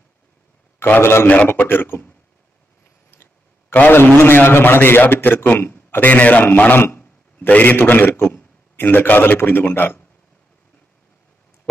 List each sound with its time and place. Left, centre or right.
0.8 s a man's voice: left
1.2 s a man's voice: left
3.7 s a man's voice: left